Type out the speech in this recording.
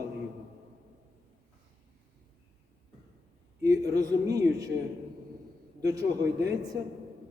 Його. І розуміючи, до чого йдеться,